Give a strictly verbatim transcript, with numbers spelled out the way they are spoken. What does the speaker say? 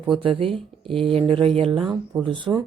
పోతుంది ఈ ఎండు రొయ్యల పులుసు.